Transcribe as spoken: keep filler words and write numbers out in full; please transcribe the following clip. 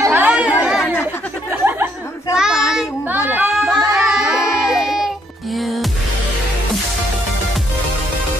हम सब पहाड़ी हूँ।